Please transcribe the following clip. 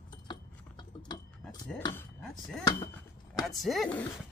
That's it. That's it. That's it.